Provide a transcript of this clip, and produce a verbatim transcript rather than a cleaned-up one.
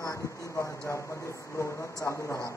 आणि ती जॉबमध्ये फ्लो होणं चालू राहतं.